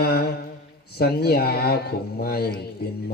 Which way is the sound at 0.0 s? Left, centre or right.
Left.